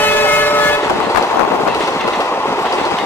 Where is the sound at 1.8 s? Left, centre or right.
Left.